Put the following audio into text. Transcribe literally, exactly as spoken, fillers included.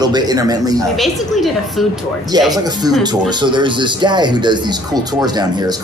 Bit intermittently. We basically did a food tour. Yeah, it was like a food tour. So there's this guy who does these cool tours down here. It's